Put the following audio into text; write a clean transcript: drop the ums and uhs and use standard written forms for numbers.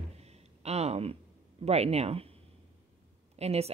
right now. And it's